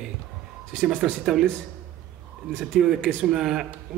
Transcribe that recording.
Sistemas transitables, en el sentido de que es un